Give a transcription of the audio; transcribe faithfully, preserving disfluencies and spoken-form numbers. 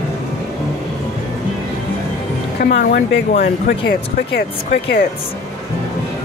Come on, one big one. Quick hits, quick hits, quick hits.